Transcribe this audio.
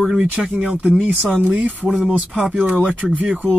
We're going to be checking out the Nissan Leaf, one of the most popular electric vehicles.